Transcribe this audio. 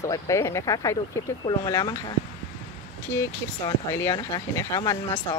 สวยเป๊ะเห็นไหมคะใครดูคลิปที่ครูลงมาแล้วมั้งคะ ที่คลิปสอนถอยเลี้ยวนะคะ เห็นไหมคะมันมาสอ